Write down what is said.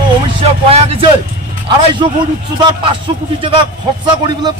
অমিত শাহ কয়া গেছে 250 ফুট উচ্চতার 500 কোটি টাকা খরচা করি বলে।